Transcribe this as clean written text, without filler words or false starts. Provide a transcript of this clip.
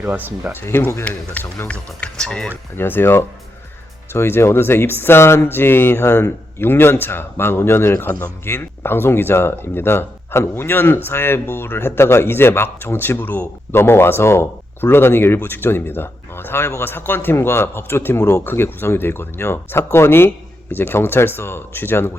왔습니다. 제2목이 정명석 같다. 안녕하세요. 저 이제 어느새 입사한 지 한 6년차, 만 5년을 간 넘긴 방송기자입니다. 한 5년 사회부를 했다가 이제 막 정치부로 넘어와서 굴러다니기 일보 직전입니다. 사회부가 사건팀과 법조팀으로 크게 구성이 되어 있거든요. 사건이 이제 경찰서 취재하는